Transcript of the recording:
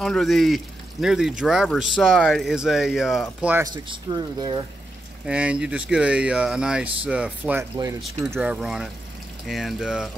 Near the driver's side is a plastic screw there, and you just get a nice flat bladed screwdriver on it and